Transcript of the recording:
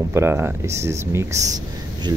Comprar esses mix de